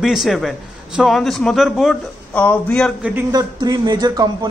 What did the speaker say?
B7. So on this motherboard we are getting the three major components.